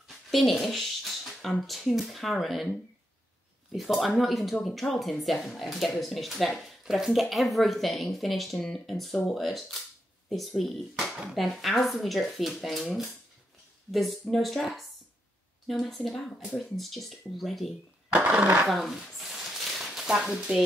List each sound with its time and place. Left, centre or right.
0.3 s speech: centre
3.7 s speech: centre
18.1 s speech: right
18.7 s a sound: centre